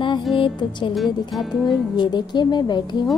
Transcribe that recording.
है, तो चलिए दिखाती हूँ। ये देखिए मैं बैठी हूँ।